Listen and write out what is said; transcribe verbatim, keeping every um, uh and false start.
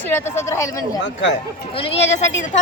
शिळं तसंच राहील म्हणलं. मग काय? म्हणून याच्यासाठी इथं.